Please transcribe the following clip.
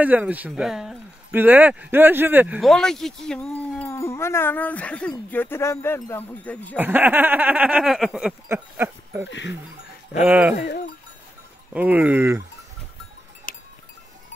Canım içinde. Bir de ya şimdi Golu kiki mınanı zaten götüren ben bu işte bir şey. Oy.